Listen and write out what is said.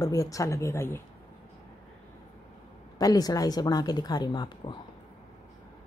भी अच्छा लगेगा। ये पहली सिलाई से बना के दिखा रही हूँ मैं आपको।